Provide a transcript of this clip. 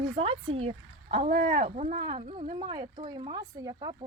Організації, але вона, ну, не має тої маси, яка